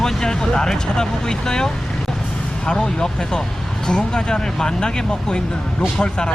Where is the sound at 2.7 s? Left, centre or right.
Centre.